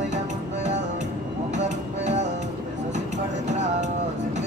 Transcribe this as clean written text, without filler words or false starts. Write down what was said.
Bailamos pegados, como perros pegados, besos y un par de tragos.